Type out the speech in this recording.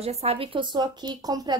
Já sabe que eu sou aqui compradora.